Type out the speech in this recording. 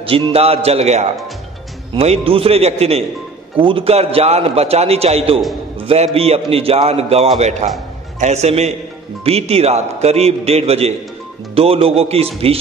जिंदा जल गया। वहीं दूसरे व्यक्ति ने कूदकर जान बचानी चाहिए तो वह भी अपनी जान गंवा बैठा। ऐसे में बीती रात करीब 1:30 बजे दो लोगों की इस भीषण।